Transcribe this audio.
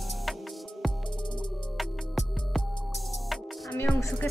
আমি অংশুকে।